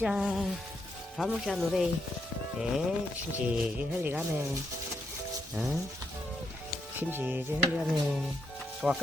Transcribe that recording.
자, 밥 먹자, 노래. 에, 침질질 흘리가네. 어? 침질질 흘리가네. 좋아.